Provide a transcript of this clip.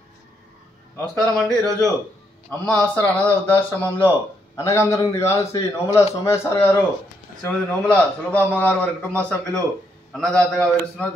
నమస్కారం అండి. ఈరోజు అమ్మ ఆసరా అనాథ వృద్ధాశ్రమంలో అన్నగాం జరిగింది. కానీ శ్రీ నోముల సోమేశ్వర్ గారు, శ్రీమతి నోముల సులభమ్మ గారు వారి కుటుంబ సభ్యులు అన్నదాతగా వివరిస్తున్నారు.